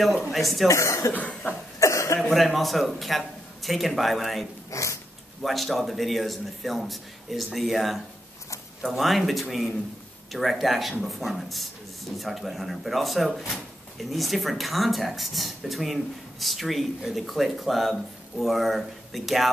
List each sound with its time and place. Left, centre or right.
0.3 s speech: centre
0.7 s speech: left
1.1 s cough: left
1.8 s cough: left
2.1 s speech: centre
4.6 s a sound: left
5.4 s speech: centre